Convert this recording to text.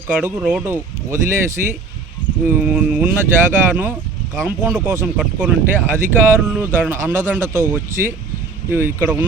ఒక అడుగు రోడ్డు వదిలేసి ఉన్న జాగాను కాంపౌండ్ కోసం కట్టుకొని ఉంటే అధికారులు అండదండతో వచ్చి ఇక్కడ ఉన్న.